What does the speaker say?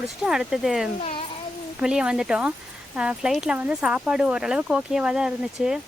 முடிச்சுட்டு அடுத்தது வெளியே வந்துட்டோம். ஃப்ளைட்டில் வந்து சாப்பாடு ஓரளவுக்கு ஓகேவாக தான் இருந்துச்சு.